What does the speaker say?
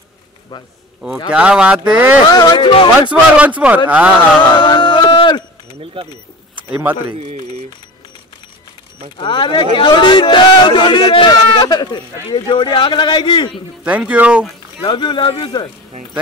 बस। ओ क्या बात है, once more, once more. ये मत रे। अरे जोड़ी जोड़ी, ये जोड़ी आग लगाएगी। Thank you, love you, love you sir.